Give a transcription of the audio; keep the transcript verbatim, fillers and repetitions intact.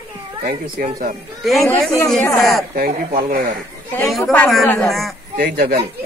Thank you C M sir. Thank you C M sir. Thank you Phalguna గారు. జై జగన్.